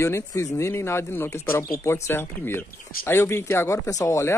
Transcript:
Eu nem fiz nem nada não, quero esperar um pouco de serra primeiro. Aí eu vim aqui agora, pessoal, olha.